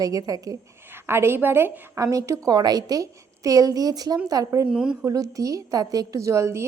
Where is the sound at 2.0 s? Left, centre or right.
Right.